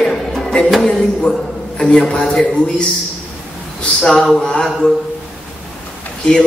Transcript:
É minha língua, a minha pátria é luz, o sal, a água, que.